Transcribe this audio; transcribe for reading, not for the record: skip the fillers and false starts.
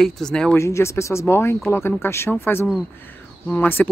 Né? Hoje em dia as pessoas morrem, colocam num caixão, faz uma sepultura.